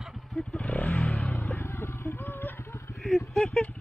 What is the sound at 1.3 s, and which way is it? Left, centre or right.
Vehicle, left.